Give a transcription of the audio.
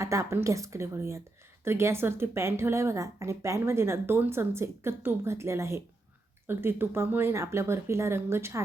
आता आपण गॅसकडे वळूयात. तर गॅसवरती पॅन ठेवला आहे बघा आणि पॅनमध्ये ना 2 चमचे इतकं तूप घातलेलं आहे. अगदी तुपामुळे ना आपल्या बर्फीला रंग छान.